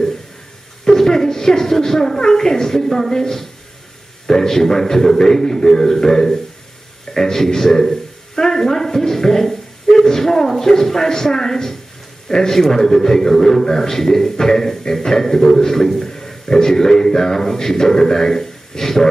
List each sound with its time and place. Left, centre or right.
0.8 s a woman's voice: centre